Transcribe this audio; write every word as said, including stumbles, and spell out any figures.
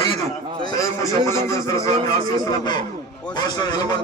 ఐదు స్వయంభూ శంభులింగేశ్వర స్వామి ఆశీస్సులతో పోషణ.